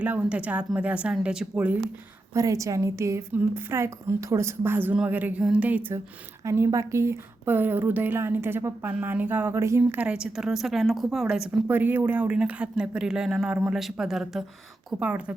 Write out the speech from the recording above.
लावून त्याच्या आतमध्ये असं अंड्याची पोळी भरायची आणि ते फ्राय करून थोडंसं भाजून वगैरे घेऊन द्यायचं. आणि बाकी हृदयला आणि त्याच्या पप्पांना आणि गावाकडेही मी करायचे तर सगळ्यांना खूप आवडायचं, पण परी एवढ्या आवडीनं खात नाही. परीला आहे ना नॉर्मल असे पदार्थ खूप आवडतात.